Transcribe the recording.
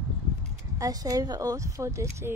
I save it all for this.